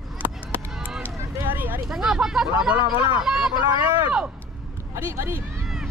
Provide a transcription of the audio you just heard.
Tengah fokus. Bola, bola, bola. Bola, bola, Adib, Adib.